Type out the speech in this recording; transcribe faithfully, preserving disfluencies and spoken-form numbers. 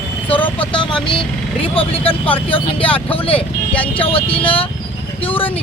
सर्वप्रथम आम्ही Republican Party of India Athawale यांच्या वतीनं तीव्र.